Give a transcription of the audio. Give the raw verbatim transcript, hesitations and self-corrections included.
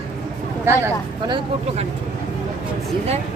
काय झालं? कोणाचा फोटो काढ.